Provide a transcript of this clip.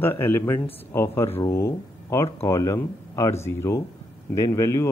The elements of a row or column are 0, then value